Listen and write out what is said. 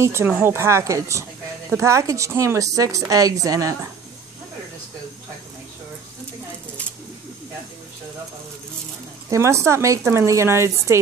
Each in the whole package. The package came with 6 eggs in it. I better just go check and make sure. Good thing I did. Kathy would have showed up, I would have been on my neck. They must not make them in the United States.